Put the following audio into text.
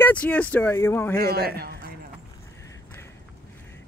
Gets used to it, you won't hate it. I know.